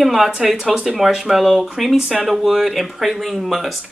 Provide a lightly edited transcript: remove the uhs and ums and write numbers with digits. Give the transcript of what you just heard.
Latte, toasted marshmallow, creamy sandalwood, and praline musk.